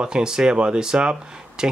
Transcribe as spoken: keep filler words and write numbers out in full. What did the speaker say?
I can say about this app. Thank